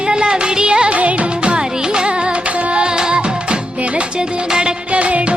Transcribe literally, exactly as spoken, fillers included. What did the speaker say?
நல்லா விடிய வேணும் மாரியாத்தா, நினைச்சது நடக்க வேணும்.